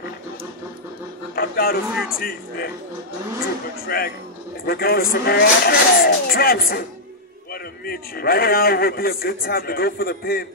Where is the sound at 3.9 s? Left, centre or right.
Left.